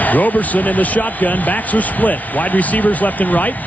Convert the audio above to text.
Roberson in the shotgun. Backs are split. Wide receivers left and right.